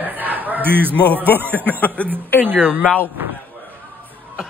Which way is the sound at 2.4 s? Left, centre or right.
Right.